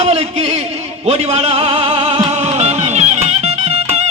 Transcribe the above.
காவலுக்கு ஓடி வாடா.